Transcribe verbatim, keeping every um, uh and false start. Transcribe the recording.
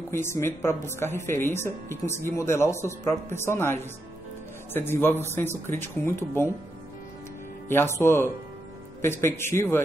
Conhecimento para buscar referência e conseguir modelar os seus próprios personagens. Você desenvolve um senso crítico muito bom e a sua perspectiva.